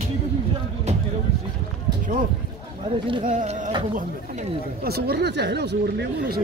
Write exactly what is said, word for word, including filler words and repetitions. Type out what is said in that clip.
شوف هذا ثاني أبو محمد صورنا حتى هنا وصور اليوم.